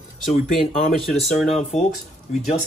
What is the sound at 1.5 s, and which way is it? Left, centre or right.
Speech, left.